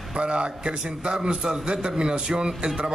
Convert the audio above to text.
Para acrecentar nuestra determinación, el trabajo.